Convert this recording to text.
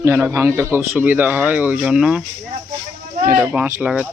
যেন ভাঙতে খুব সুবিধা হয়, ওই জন্য এটা বাঁশ লাগাচ্ছে।